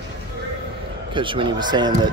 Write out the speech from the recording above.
Coach Swinney was saying that